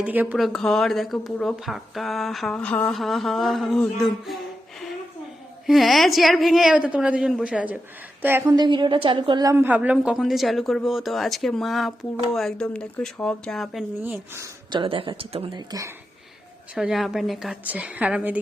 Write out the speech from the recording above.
এদিকে পুরো ঘর দেখো পুরো ফাঁকা, হা হা হা হা একদম। হ্যাঁ, চেয়ার ভেঙে যাবে তো, তোমরা দুজন বসে আছো। তো এখন তো ভিডিওটা চালু করলাম, ভাবলাম কখন দিয়ে চালু করবো। তো আজকে মা পুরো একদম দেখো সব জামা প্যান্ট নিয়ে, চলো দেখাচ্ছি তোমাদেরকে, সব জামা প্যান্ট নিয়ে কাচ্ছে। আর আমি এদিকে।